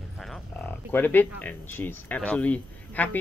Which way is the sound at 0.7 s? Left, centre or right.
Left.